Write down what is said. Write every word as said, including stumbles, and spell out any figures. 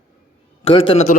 कळतं ना तुला?